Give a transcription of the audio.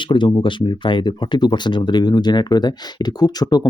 করে জম্মু কাশ্মীর প্রায় এদের 42%-এর মধ্যে রেভিনিউ জেনারেট করে দেয়। এটি খুব ছোট্ট।